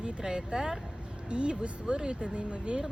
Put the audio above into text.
Повітря, етер, і ви створюєте неймовірну.